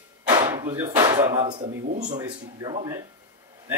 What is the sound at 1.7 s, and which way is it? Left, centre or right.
Speech, right.